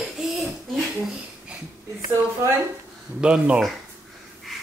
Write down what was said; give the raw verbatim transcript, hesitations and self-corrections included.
It's so fun. Don't know.